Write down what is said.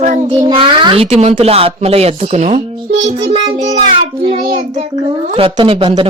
పొందిన నీతిమంతుల ఆత్మల యొద్దకును నీతిమంతుల ఆత్మ యొద్దకును క్రొత్త నిబంధన.